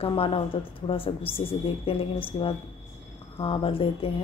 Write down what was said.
कम आना होता है तो थोड़ा सा गुस्से से देखते हैं, लेकिन उसके बाद हाँ भर देते हैं।